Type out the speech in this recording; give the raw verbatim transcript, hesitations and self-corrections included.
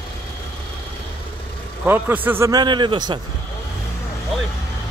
Koliko ste zamenili do sad? Molim?